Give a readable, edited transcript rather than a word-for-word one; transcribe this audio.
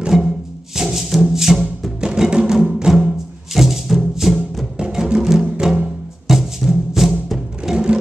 (no speech)